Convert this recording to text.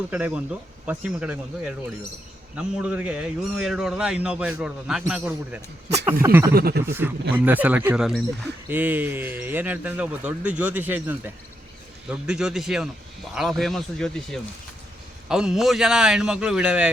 ಕಡೆಗೊಂದು, ಪಶ್ಚಿಮ ಕಡೆಗೊಂದು ಎರಡು ಹೊಡೆಯೋದು. ನಮ್ಮ ಹುಡುಗರಿಗೆ ಇವನು ಎರಡು ಹೊಡೆದ, ಇನ್ನೊಬ್ಬ ಎರಡು ಹೊಡೆದ, ನಾಲ್ಕು ನಾಲ್ಕು ಹೊಡೆದ್ಬಿಟ್ಟಿದ್ದಾರೆ. ಒಂದೇ ಸಲ ಕ್ಯೂರಲ್ಲಿ. ಈ ಏನು ಹೇಳ್ತಾರೆ ಅಂದರೆ, ಒಬ್ಬ ದೊಡ್ಡ ಜ್ಯೋತಿಷ್ಯ ಇದ್ದಂತೆ. ದೊಡ್ಡ ಜ್ಯೋತಿಷಿ ಅವನು, ಭಾಳ ಫೇಮಸ್ ಜ್ಯೋತಿಷಿ ಅವನು. ಅವನು ಮೂರು ಜನ ಹೆಣ್ಮಕ್ಳು ವಿಡವೆ.